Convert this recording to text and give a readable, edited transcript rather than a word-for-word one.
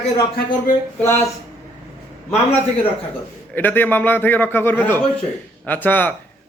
রক্ষা করবে, প্লাস মামলা থেকে রক্ষা করবে। এটা দিয়ে মামলা থেকে রক্ষা করবে তো? হ্যাঁ, অবশ্যই। আচ্ছা।